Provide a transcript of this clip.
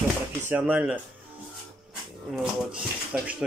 Профессионально. Вот. Так что.